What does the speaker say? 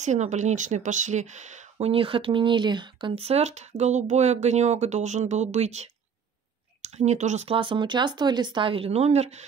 На больничный пошли. У них отменили концерт «Голубой огонек» должен был быть. Они тоже с классом участвовали, ставили номер.